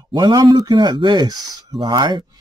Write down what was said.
When I'm looking at this, right?